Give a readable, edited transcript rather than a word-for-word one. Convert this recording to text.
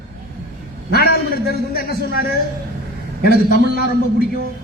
நாடாளுமன்ற தேர்தலுக்கு வந்து என்ன சொன்னாரு? எனக்கு தமிழ்னா ரொம்ப பிடிக்கும்.